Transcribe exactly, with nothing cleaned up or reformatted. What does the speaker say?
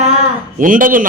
ఉండదు.